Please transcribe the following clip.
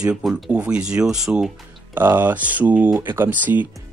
Pou l ouvri zye w sou, e kòmsi.